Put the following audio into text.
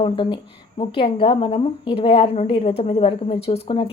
ఉంటుంది. ముఖ్యంగా మనము 26 నుండి 29 వరకు మీరు చూసుకున్నట్లయితే.